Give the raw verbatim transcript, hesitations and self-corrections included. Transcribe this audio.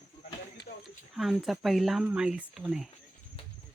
हा आमचा पहिला माइलस्टोन आहे.